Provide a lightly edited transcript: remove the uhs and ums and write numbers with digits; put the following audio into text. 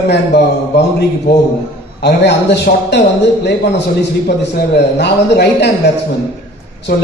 Man பவுண்டரிக்கு போகும். ஆகவே அந்த ஷாட்டை வந்து ப்ளே பண்ண சொல்லி ஸ்ரீபதி சார், நான் வந்து right hand batsman. So.